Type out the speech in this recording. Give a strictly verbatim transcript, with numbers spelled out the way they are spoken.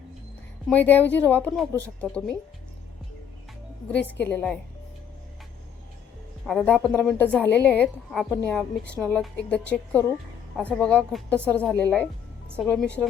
मैद्याऐवजी रवा पण वापरू शकता तुम्ही. ग्रीस केलेला आहे. आता दहा पंधरा मिनटं झालेले आहेत. आपण या मिश्रणाला एकदा चेक करू. असं बघा, घट्टसर झालेलं आहे सगळं मिश्रण.